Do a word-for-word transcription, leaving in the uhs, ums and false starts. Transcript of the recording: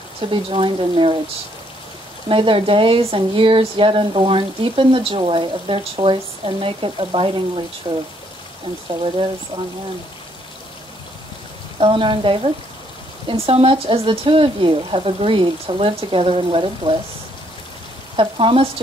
To be joined in marriage. May their days and years yet unborn deepen the joy of their choice and make it abidingly true. And so it is. Amen. Eleanor and David, insomuch as the two of you have agreed to live together in wedded bliss, have promised